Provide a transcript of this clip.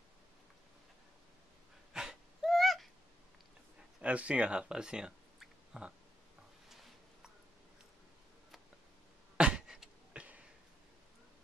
Assim, ó, Rafa, assim, ó. Ó.